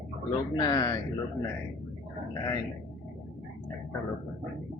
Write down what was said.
লোক নাই, লোক নাই, নাই, একটা লোক নাই।